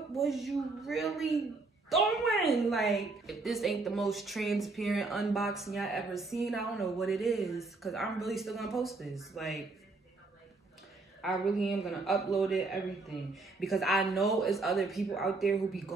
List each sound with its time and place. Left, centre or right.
0.1 s a woman's voice: centre
11.1 s a woman's voice: centre